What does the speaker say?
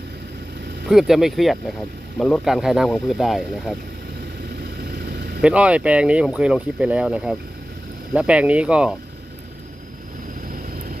พืชจะไม่เครียดนะครับ มันลดการคายน้ำของพืชได้นะครับ เป็นอ้อยแปลงนี้ผมเคยลงคลิปไปแล้วนะครับ และแปลงนี้ก็